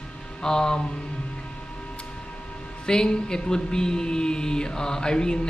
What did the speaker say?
Thing, it would be Irene.